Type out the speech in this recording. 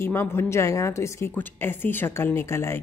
कीमा भुन जाएगा ना तो इसकी कुछ ऐसी शक्ल निकल आएगी।